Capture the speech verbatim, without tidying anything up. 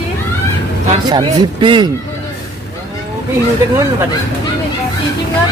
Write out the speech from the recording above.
สามสิบปี ปีหนึงจะเงินบัดนี้ ปีหนึ่งก็สี่สิบเงิน.